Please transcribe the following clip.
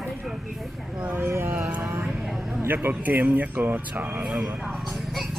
Rồi 一個 kem 一個茶啦嘛。